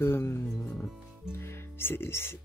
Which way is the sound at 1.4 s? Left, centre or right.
Left.